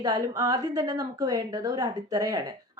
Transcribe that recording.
ചെയ്താലും ആദ്യം തന്നെ നമുക്ക് വേണ്ടത് ഒരു അടിത്തറയാണ്.